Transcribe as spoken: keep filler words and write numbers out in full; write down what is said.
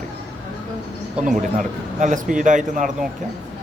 ഒന്നും കൂടി നടക്കും. നല്ല സ്പീഡായിട്ട് നടന്നു നോക്കിയാൽ.